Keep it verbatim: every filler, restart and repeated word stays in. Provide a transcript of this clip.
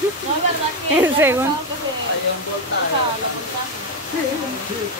No es verdad que En segundo. O sea, lo voltaje.